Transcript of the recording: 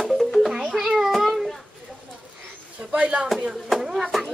Siapa hilang apinya?